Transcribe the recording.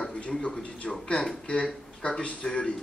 事務局次長兼経営企画室長より。